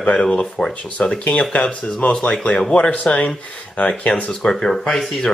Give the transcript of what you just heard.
By the Wheel of Fortune. So the King of Cups is most likely a water sign, Cancer, Scorpio, or Pisces, or